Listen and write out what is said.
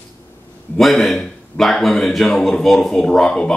Women, black women in general, would have voted for Barack Obama.